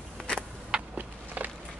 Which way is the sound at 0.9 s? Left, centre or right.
Right.